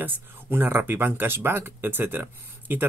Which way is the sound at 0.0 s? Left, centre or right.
Right.